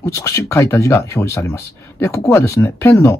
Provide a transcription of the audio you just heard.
美しく書いた字が表示されます。で、ここはですね、ペンの